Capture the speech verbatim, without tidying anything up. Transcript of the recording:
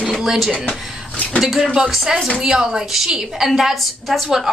Religion. The good book says we all like sheep, and that's that's what